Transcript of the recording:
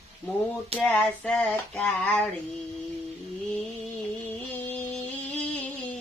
Mudah sekali.